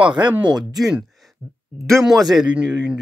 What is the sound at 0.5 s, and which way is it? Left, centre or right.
Speech, centre.